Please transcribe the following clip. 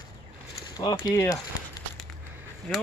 Fuck yeah.